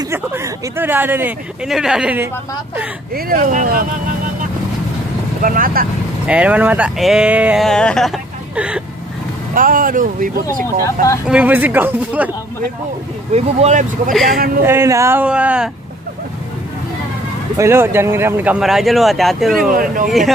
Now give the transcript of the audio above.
Itu udah ada nih. Ini udah ada nih. Ini loh. Depan mata. Depan mata. Aduh, wibu psikopat. Wibu psikopat. Wibu boleh, psikopat jangan lu. Nawa. Woi lu jangan ngerekam di kamar aja lu, hati-hati lu. Iya.